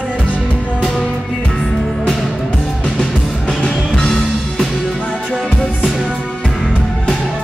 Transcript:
Let you know you're beautiful. You're my drop of sun.